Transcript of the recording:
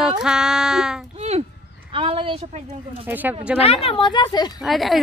খা। আমার লাগে এইসব ফাইজলামি করো না। এসব না, মজা আছে।